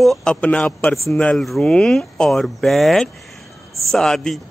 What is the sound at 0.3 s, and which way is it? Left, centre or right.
A man's voice, centre.